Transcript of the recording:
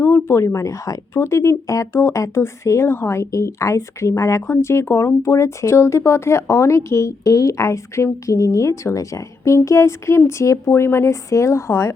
পরিমাণে হয়। প্রতিদিন এত এত সেল হয় এই আইসক্রিম। আর এখন যে গরম পড়েছে, চলতি পথে অনেকেই এই আইসক্রিম কিনে নিয়ে চলে যায়। পিঙ্কি আইসক্রিম যে পরিমাণে সেল হয়,